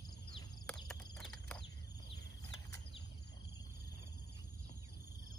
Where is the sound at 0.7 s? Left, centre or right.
Centre.